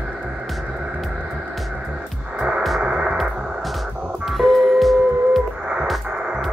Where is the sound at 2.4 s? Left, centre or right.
Centre.